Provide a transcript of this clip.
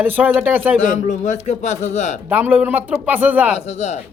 তাহলে 6000 টাকা চাইবেন। দাম লমু আজকে 5000। দাম লইবেন মাত্র 5000। 5000।